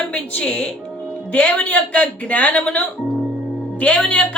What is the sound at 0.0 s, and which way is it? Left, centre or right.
Music, left.